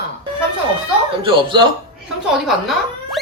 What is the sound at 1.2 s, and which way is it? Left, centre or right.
Speech, centre.